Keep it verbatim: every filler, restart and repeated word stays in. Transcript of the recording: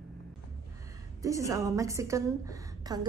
This is our Mexican kangaroo.